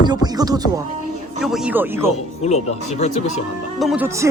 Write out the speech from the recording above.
여보, 이거 더 좋아. 여보, 이거. 胡萝卜，媳妇儿最不喜欢的。 너무 좋지?